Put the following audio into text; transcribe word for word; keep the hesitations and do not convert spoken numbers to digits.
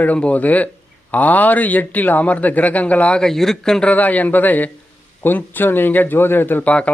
போது ஆறு எட்டில் அமர்ந்த கிரகங்களாக இருக்கின்றதா என்பதை கொஞ்சம் நீங்கள் ஜோதிடத்தில் பார்க்கலாம்.